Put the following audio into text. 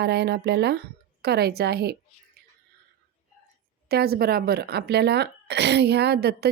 पारायण आपल्याला करायचं आहे. त्याचबरोबर आपल्याला ह्या दत्त.